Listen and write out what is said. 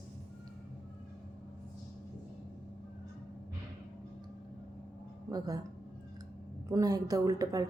बघा, पुन्हा एकदा उलटं पालटं.